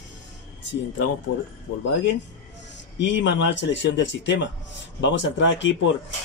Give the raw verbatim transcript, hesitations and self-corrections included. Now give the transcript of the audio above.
Si entramos por Volkswagen y manual selección del sistema. Vamos a entrar aquí por